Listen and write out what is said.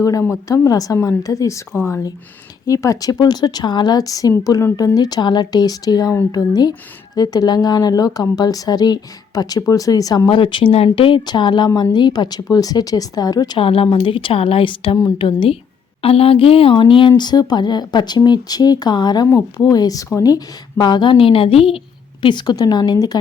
కూడా మొత్తం రసం అంతా తీసుకోవాలి. ఈ పచ్చి పులుసు చాలా సింపుల్ ఉంటుంది, చాలా టేస్టీగా ఉంటుంది. ఇది తెలంగాణలో కంపల్సరీ పచ్చి పులుసు. ఈ సమ్మర్ వచ్చిందంటే చాలామంది పచ్చి పులుసే చేస్తారు, చాలామందికి చాలా ఇష్టం ఉంటుంది. అలాగే ఆనియన్స్, పచ్చిమిర్చి, కారం, ఉప్పు వేసుకొని బాగా నేను అది పిసుకుతున్నాను. ఎందుకంటే.